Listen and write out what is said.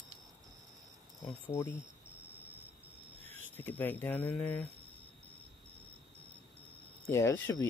140. Stick it back down in there. Yeah, this should be.